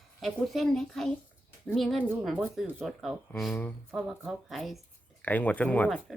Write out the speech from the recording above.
ให้กูเซ็นให้ใคร มีเงินอยู่ของบ่ซื้อสดเขา อืม เพราะว่าเขาขาย ไกลงวดจนงวด งวด